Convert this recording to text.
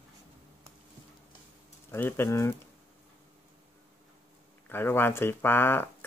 อันนี้เป็น ไขประวานสีฟ้า